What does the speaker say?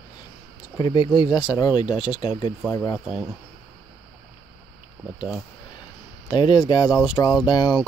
It's pretty big leaves. That's that early Dutch. It's got a good flavor, I think. But there it is, guys. All the straws down.